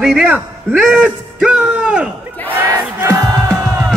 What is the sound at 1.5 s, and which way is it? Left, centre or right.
Speech, centre.